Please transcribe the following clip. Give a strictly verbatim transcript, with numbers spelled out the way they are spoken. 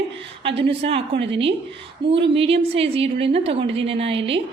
ಅದನ್ನು ಸಹ ಹಾಕ್ಕೊಂಡಿದ್ದೀನಿ. ಮೂರು ಮೀಡಿಯಮ್ ಸೈಜ್ ಈರುಳ್ಳಿನ ತೊಗೊಂಡಿದ್ದೀನಿ ನಾನು ಇಲ್ಲಿ.